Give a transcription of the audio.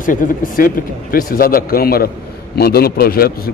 Certeza que sempre que precisar da Câmara, mandando projetos.